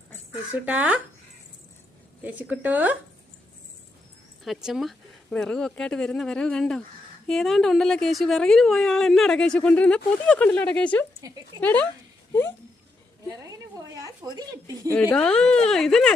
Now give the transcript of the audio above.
കേശുട്ടാ, കേശുക്കുട്ടോ. അച്ചമ്മ വിറകൊക്കെ ആയിട്ട് വരുന്ന വിറക് കണ്ടോ? ഏതാണ്ടുണ്ടല്ലോ കേശു. വിറകിന് പോയ ആൾ എന്നാടാ കേശു കൊണ്ടുവരുന്ന? പൊതിയൊക്കെ ഉണ്ടല്ലോടാ കേശു. എടാ എടാ, ഇതിനാ.